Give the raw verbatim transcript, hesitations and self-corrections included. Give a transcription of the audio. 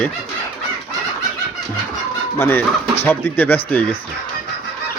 মানে সব দিক দিয়ে ব্যস্ত হয়ে গেছে।